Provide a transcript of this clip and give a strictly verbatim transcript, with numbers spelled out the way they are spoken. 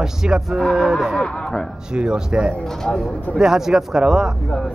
しちがつで終了して、ではちがつからは。